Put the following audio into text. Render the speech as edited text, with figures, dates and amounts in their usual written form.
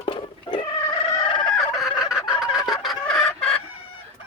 (no speech)